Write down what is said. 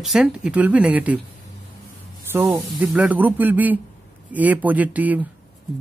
Absent, it will be negative. So the blood group will be A positive,